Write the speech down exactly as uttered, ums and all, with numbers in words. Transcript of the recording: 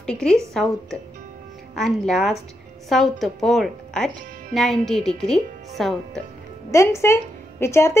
Degree south, and last South Pole at ninety degree south. Then say which are the